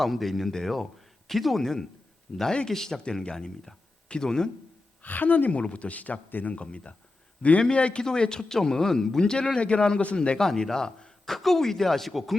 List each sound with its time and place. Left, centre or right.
0.0 s speech: centre
2.3 s a man's voice: left
2.6 s speech: centre
5.0 s speech: left
5.5 s a man's voice: left
8.0 s a man's voice: centre
11.3 s speech: centre